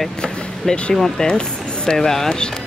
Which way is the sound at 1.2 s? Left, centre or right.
Left.